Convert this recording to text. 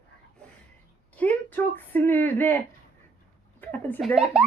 Kim çok sinirli? Bence de.